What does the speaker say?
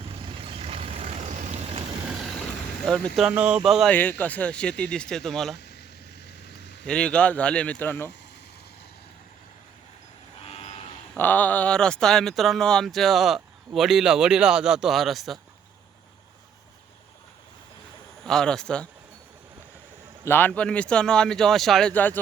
तर मित्रांनो, बघा हे कसं शेती दिसते तुम्हाला, हिरवीगार झाले मित्रांनो. हा रस्ता आहे मित्रांनो आमच्या वडीला जातो हा रस्ता. हा रस्ता लहानपणी मित्रांनो आम्ही जेव्हा शाळेत जायचो.